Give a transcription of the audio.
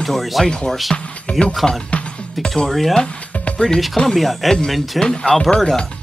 Territories, Whitehorse, Yukon, Victoria, British Columbia, Edmonton, Alberta.